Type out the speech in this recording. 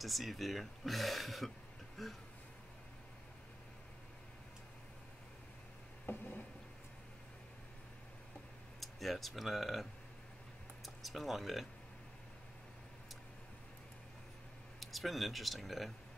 Deceive you. Yeah, it's been a long day. It's been an interesting day.